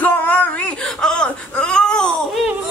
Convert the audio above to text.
Come on me. Oh, oh.